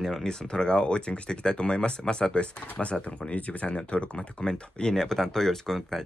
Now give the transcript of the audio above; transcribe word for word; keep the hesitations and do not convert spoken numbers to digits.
ニュースのトラガーをウォッチングしていきたいと思います。マサトです。マサトのこの YouTube チャンネル登録またコメント、いいね、ボタンとよろしくお願い。